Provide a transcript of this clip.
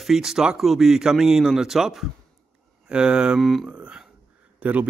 Feedstock will be coming in on the top. That'll